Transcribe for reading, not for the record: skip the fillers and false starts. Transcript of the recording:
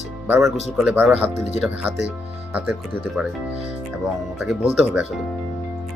বারবার গোসল করলে, বারবার হাত দিলে যেটা হয় হাতের ক্ষতি হতে পারে এবং তাকে বলতে হবে আসলে।